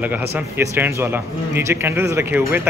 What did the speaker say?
लगा हसन, ये स्टैंड्स वाला, नीचे कैंडल्स रखे हुए।